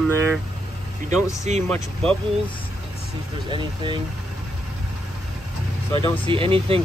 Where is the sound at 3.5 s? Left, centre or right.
Centre.